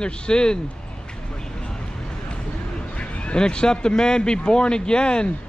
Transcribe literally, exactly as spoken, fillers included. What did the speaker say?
Their sin. And except a man be born again,